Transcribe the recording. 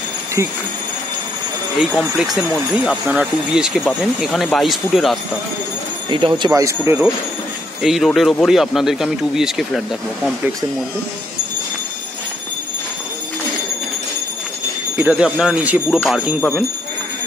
ঠিক এই কমপ্লেক্সের মধ্যেই আপনারা 2 BHK পাবেন। এখানে 22 ফুটের রাস্তা, এইটা হচ্ছে 22 ফুটের রোড। এই রোডের ওপরেই আপনাদেরকে আমি 2 BHK flat দেখাবো কমপ্লেক্সের মধ্যে। এটাতে আপনারা নিচে পুরো পার্কিং পাবেন।